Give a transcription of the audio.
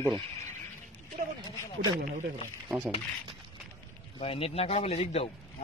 উঠে ফেলো না, উঠে ফেলো। আচ্ছা। ভাই, নেট না কামালে দিক দাও।